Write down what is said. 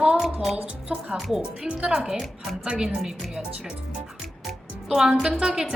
더욱 촉촉하고 탱글하게 반짝이는 립을 연출해줍니다. 또한 끈적이지